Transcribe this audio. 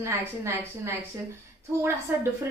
Action, action, action, थोड़ा सा different.